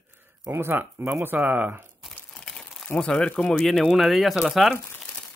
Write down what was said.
Vamos a ver cómo viene una de ellas al azar.